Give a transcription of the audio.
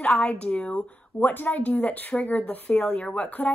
What did I do that triggered the failure? What could I